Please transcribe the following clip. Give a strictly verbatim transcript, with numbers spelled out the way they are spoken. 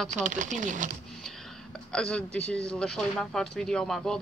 That's not the theme. Also, this is literally my first video on my vlog.